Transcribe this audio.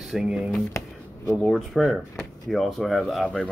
Singing the Lord's Prayer. He also has Ave.